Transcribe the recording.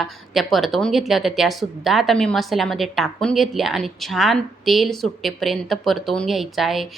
त्या परतवून घेतल्या होत्या, त्यासुद्धा आता मी मसाल्यामध्ये टाकून घेतल्या आणि छान तेल सुटेपर्यंत परतवून घ्यायचं आहे.